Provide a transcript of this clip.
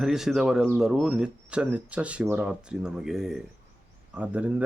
ಧರಿಸಿದವರೆಲ್ಲರೂ ನಿಚ್ಚ ನಿಚ್ಚ ಶಿವರಾತ್ರಿ ನಮಗೆ. ಆದ್ದರಿಂದ.